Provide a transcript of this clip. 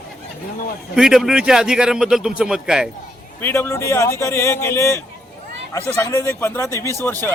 PWDच्या अधिकाऱ्यांबद्दल तुमचं मत काय? PWD अधिकारी हे गेले असं सांगण्यात एक 15 ते 20 वर्ष.